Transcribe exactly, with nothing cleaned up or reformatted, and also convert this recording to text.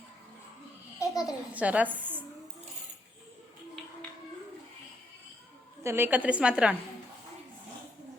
એકત્રીસ. સરસ. ચલો, એકત્રીસમાં ત્રણ.